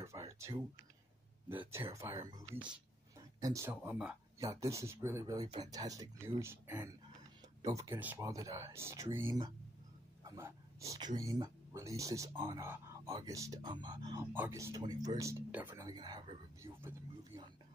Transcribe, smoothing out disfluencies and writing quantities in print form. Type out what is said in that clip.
Terrifier 2, the Terrifier movies. And so, yeah, this is really, really fantastic news. And don't forget as well that Stream releases on August 21st. Definitely gonna have a review for the movie on.